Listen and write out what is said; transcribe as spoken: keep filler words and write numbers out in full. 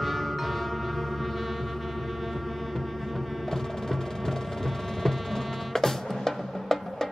(no speech)